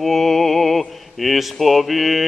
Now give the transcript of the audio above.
Исповедую.